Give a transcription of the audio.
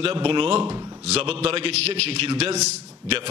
Bunu zabıtlara geçecek şekilde.